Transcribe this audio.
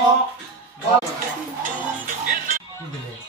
କି ଦେଲେ?